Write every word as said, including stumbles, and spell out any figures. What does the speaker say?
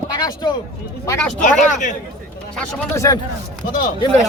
পাকাষ্ট পাকাষ্ট সাতশো পঞ্চাশ। কত?